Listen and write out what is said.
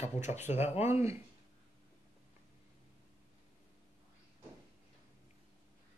Couple drops of that one.